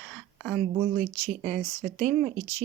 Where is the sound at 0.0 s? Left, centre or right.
Centre.